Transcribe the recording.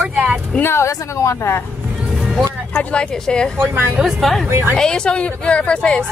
Or dad. No, that's not gonna want that. How'd you like it, Shaya? It was fun. Hey, show me your first place.